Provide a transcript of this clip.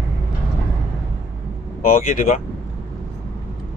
Pogi, di ba?